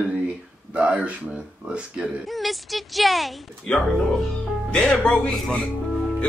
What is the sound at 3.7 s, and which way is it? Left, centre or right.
Speech, centre.